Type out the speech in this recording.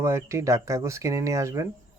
একটি ডাক কাগজ কিনে নিয়ে আসবেন।